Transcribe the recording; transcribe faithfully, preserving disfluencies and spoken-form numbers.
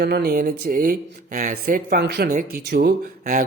জন্য নিয়ে এনেছি এই সেট ফাংশনের কিছু।